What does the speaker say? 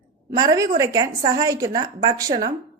മറവി കുറയ്ക്കാൻ സഹായിക്കുന്ന ഭക്ഷണം?